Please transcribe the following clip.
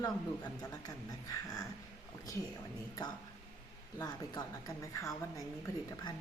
ลองดูกันก็แล้วกันนะคะ โอเค วันนี้ก็ ลาไปก่อนแล้วกันนะคะ วันไหนมีผลิตภัณฑ์